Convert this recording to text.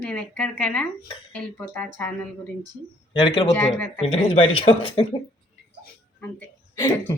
నేను ఎక్కడికైనా వెళ్ళిపోతా ఛానల్ గురించి. ఎక్కడికి వెళ్ళిపోతుంది? జాగ్రత్త. ఇంటి నుంచి బయటికి పోతుంది. అంతే.